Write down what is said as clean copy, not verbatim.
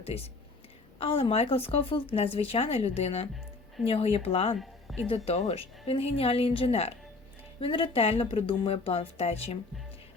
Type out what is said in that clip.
Але Майкл Скофілд не звичайна людина. В нього є план, і до того ж, він геніальний інженер. Він ретельно продумує план втечі.